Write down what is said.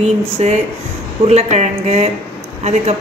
Beans, உருளைக்கிழங்கு, அதுக்கப்புறம்.